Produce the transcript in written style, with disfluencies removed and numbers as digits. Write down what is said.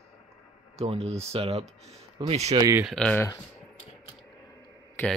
Go into the setup. Let me show you. Okay,